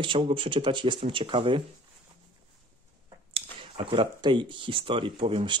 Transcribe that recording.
Chciał go przeczytać, jestem ciekawy. Akurat tej historii, powiem.